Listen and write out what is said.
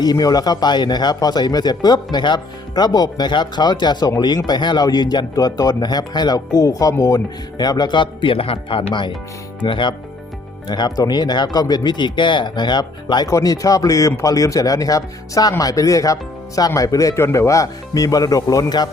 อีเมลเราเข้าไปนะครับ พอใส่อีเมลเสร็จปุ๊บนะครับ ระบบนะครับเขาจะส่งลิงก์ไปให้เรายืนยันตัวตนนะครับ ให้เรากู้ข้อมูลนะครับ แล้วก็เปลี่ยนรหัสผ่านใหม่นะครับ ตรงนี้นะครับก็เป็นวิธีแก้นะครับ หลายคนนี่ชอบลืม พอลืมเสร็จแล้วนี่ครับสร้างใหม่ไปเรื่อยครับ สร้างใหม่ไปเรื่อยจนแบบว่ามีมรดกล้นครับ